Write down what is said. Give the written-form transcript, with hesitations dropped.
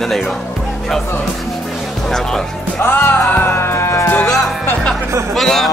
的内容。啊，九哥，波哥。